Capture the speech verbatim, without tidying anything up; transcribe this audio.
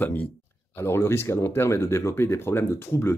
Famille. Alors le risque à long terme est de développer des problèmes de troubles.